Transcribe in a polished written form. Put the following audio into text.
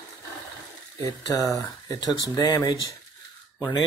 It took some damage when an